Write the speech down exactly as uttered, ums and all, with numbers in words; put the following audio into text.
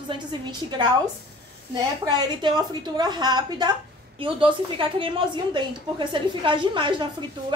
duzentos e vinte graus, né? Pra ele ter uma fritura rápida e o doce ficar cremosinho dentro, porque se ele ficar demais na fritura,